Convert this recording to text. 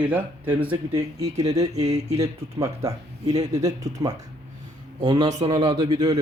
Temizlik bir de ilk ile de ile tutmakta. İle de tutmak. Ondan sonralarda bir de öyle.